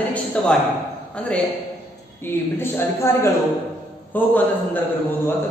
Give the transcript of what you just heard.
ಅನಿರೀಕ್ಷಿತವಾಗಿ ಅಂದರೆ ಈ ಬ್ರಿಟಿಷ್ ಅಧಿಕಾರಿಗಳು ಹೋಗುವಂಥ ಸಂದರ್ಭ ಇರ್ಬೋದು ಅಥವಾ.